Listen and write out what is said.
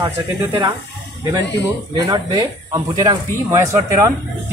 Sarkendo Terang, Demen Timung, Leonard Bey, Amphu Terangpi, Maheswar Teron,